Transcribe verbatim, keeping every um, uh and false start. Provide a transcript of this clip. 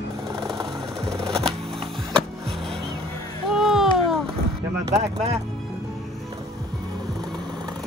Oh. Come on back, man.